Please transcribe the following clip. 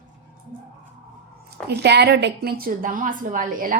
ఈ టారో డెక్ని చూద్దాము, అసలు వాళ్ళు ఎలా.